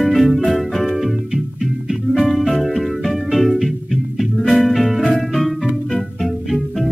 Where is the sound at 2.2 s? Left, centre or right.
Centre.